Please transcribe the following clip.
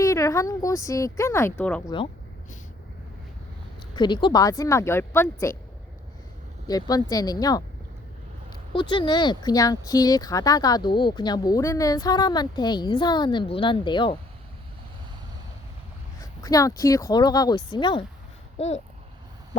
를 한 곳이 꽤나 있더라고요. 그리고 마지막 10번째. 10번째는요. 호주는 그냥 길 가다가도 그냥 모르는 사람한테 인사하는 문화인데요. 그냥 길 걸어가고 있으면